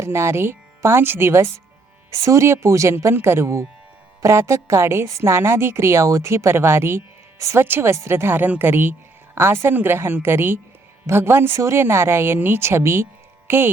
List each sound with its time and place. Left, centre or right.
0.0 s a woman's voice: right
13.5 s music: right